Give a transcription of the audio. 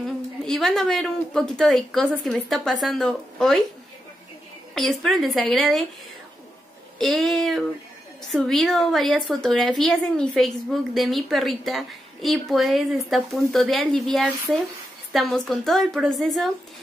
Y van a ver un poquito de cosas que me está pasando hoy. Y espero les agrade. He subido varias fotografías en mi Facebook de mi perrita y pues está a punto de aliviarse. Estamos con todo el proceso.